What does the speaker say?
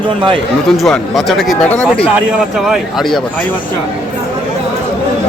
ভাই। নতুন জোয়ান। বাচ্চাটা কি বেটা না বেটি? আড়িয়া বাচ্চা ভাই। আড়িয়া বাচ্চা। আড়িয়া বাচ্চা।